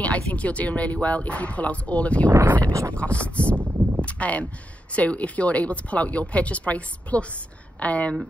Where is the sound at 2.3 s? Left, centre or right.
Right.